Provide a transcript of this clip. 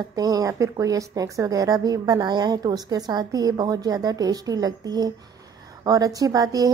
सकते हैं या फिर कोई स्नैक्स वगैरह भी बनाया है तो उसके साथ भी ये बहुत ज़्यादा टेस्टी लगती है। और अच्छी बात यह